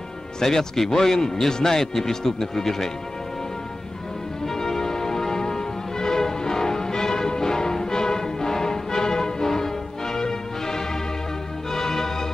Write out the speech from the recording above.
Советский воин не знает неприступных рубежей.